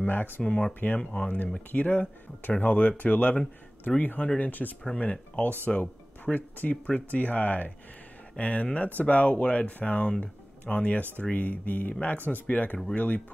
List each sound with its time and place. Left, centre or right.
0.0 s speech: left
0.4 s speech: left
0.7 s speech: left
10.0 s speech: left